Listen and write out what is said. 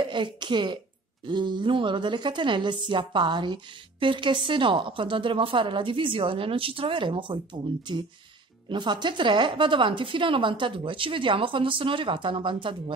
È che il numero delle catenelle sia pari, perché se no quando andremo a fare la divisione non ci troveremo coi punti. Ne ho fatte 3, vado avanti fino a 92, ci vediamo quando sono arrivata a 92.